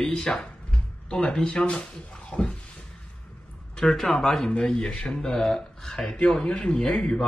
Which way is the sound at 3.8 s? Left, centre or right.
Centre.